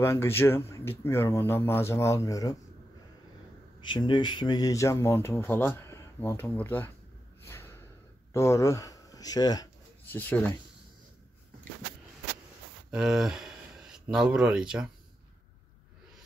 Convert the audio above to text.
Ben gıcığım. Gitmiyorum, ondan malzeme almıyorum. Şimdi üstümü giyeceğim, montumu falan. Montum burada. Doğru. Siz söyleyin. Nalbur arayacağım.